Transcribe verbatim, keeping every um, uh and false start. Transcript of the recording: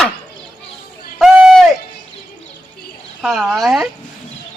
ઓય! હા હે.